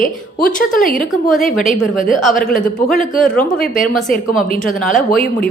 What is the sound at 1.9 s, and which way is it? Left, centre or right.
Speech, left.